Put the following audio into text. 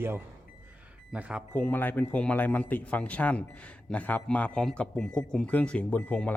ยว นะครับพวงมาลัยเป็นพวงมาลัย multifunction นะครับมาพร้อมกับปุ่มควบคุมเครื่องเสียงบนพวงมาลัย